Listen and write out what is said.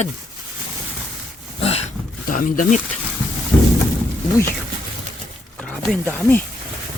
Ah, ang daming damit. Uy, grabe, ang dami.